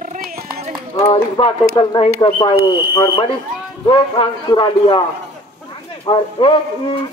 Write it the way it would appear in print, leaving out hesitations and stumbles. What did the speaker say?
और इस बार टैकल नहीं कर पाए और मनीष एक अंक चुरा लिया और एक ही।